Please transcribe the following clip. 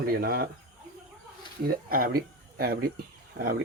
அப்படின்னா இது அப்படி அப்படி அப்படி.